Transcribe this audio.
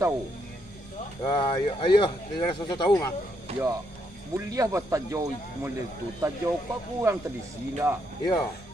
Tahu. Ah, iyo, iyo, jelas tahu mah. Yo, buliah batajau model tu. Tajau ko kurang tradisi ndak? Iyo.